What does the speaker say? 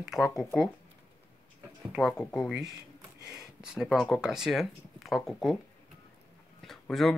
Trois cocos. Trois cocos, oui. Ce n'est pas encore cassé, hein. Trois cocos. Vous